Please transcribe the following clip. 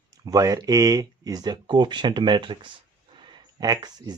Where A is the coefficient matrix, X is